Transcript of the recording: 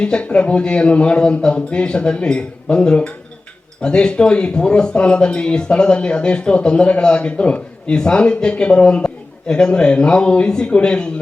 ಶ್ರೀಚಕ್ರ ಪೂಜೆಯನ್ನು ಮಾಡುವಂಥ ಉದ್ದೇಶದಲ್ಲಿ ಬಂದರು. ಅದೆಷ್ಟೋ ಈ ಪೂರ್ವಸ್ಥಾನದಲ್ಲಿ, ಈ ಸ್ಥಳದಲ್ಲಿ ಅದೆಷ್ಟೋ ತೊಂದರೆಗಳಾಗಿದ್ದರು ಈ ಸಾನ್ನಿಧ್ಯಕ್ಕೆ ಬರುವಂತ, ಯಾಕಂದ್ರೆ ನಾವು ಊಹಿಸಿ ಕೂಡ.